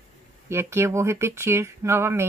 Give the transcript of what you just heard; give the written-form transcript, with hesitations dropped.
E aqui eu vou repetir novamente.